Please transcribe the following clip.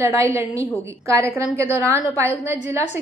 लड़ाई लड़नी होगी। कार्यक्रम के दौरान उपायुक्त ने जिला